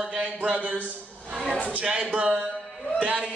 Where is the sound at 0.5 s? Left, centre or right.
Right.